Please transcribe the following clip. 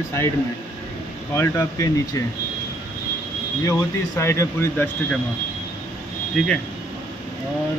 Side में call top के नीचे ये होती है साइड में पूरी डस्ट जमा, ठीक है। और।